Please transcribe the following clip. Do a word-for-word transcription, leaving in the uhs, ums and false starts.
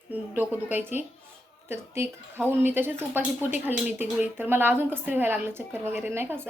डोकं दुखायची. तर ती खाऊन मी तशीच उपाशी पोटी खाल्ली मी ती गोळी, तर मला अजून कसं तरी व्हायला लागलं, चक्कर वगैरे नाही का.